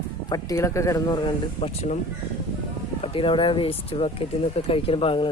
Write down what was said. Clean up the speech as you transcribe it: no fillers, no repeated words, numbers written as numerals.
പട്ടികളൊക്കെ കിടന്നുറങ്ങുന്നുണ്ട്. ഭക്ഷണം പട്ടികളവിടെ വേസ്റ്റ് ബക്കറ്റിൽ നിന്നൊക്കെ കഴിക്കുന്ന ഭാഗങ്ങളുണ്ട്.